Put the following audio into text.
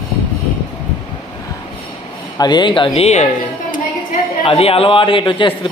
అదేం కాదు, అది అలవాటుగా ఇటు వచ్చేస్తుంది.